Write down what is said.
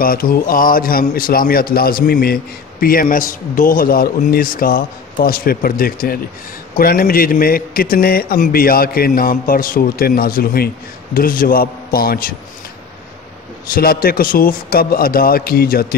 आज हम इस्लामियात लाज़मी में PMS 2019 का फर्स्ट पेपर देखते हैं जी। कुरान मजीद में कितने अम्बिया के नाम पर सूरतें नाज़िल हुईं? दुरुस्त जवाब 5। सलात कसूफ़ कब अदा की जाती?